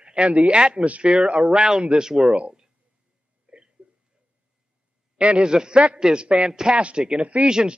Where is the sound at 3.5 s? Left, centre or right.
Right.